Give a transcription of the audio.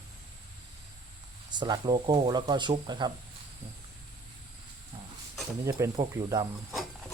สลักโลโก้แล้วก็ชุบนะครับ ตัวนี้จะเป็นพวกผิวดำ